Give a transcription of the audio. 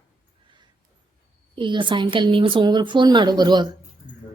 ಈಗ ಸಾಯಂಕಾಲ ನೀವು ಸೋಮವಾರ ಫೋನ್ ಮಾಡು ಬರುವಾಗ.